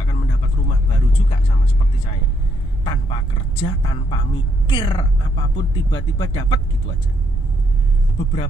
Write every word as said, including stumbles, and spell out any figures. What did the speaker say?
Akan mendapat rumah baru juga sama seperti saya. Tanpa kerja, tanpa mikir apapun, tiba-tiba dapat gitu aja. Beberapa.